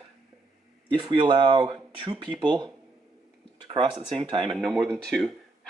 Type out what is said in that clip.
If we allow two people to cross at the same time and no more than two,